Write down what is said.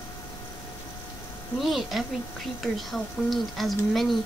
We need every creeper's help. We need as many.